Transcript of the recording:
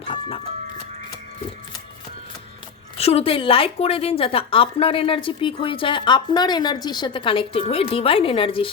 ভাবনা। শুরুতে লাইক করে দিন যাতে আপনার এনার্জি পিক হয়ে যায়, আপনার এনার্জির সাথে কানেক্টেড হয়ে ডিভাইন এনার্জির।